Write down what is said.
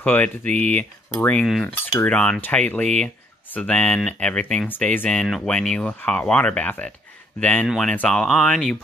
Put the ring screwed on tightly so then everything stays in when you hot water bath it. Then when it's all on, you